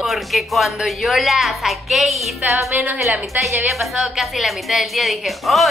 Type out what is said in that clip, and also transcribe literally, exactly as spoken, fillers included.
Porque cuando yo la saqué y estaba menos de la mitad y ya había pasado casi la mitad del día, dije, oh,